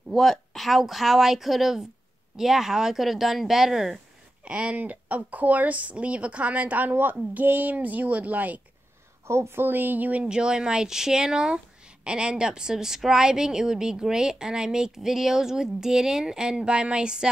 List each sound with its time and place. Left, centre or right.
0.1 s speech: centre
4.5 s speech: right
4.7 s a woman's voice: right
9.3 s a woman's voice: right
9.6 s a woman's voice: right
10.2 s speech: centre